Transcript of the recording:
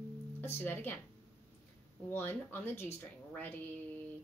Let's do that again. 1 on the G string. Ready,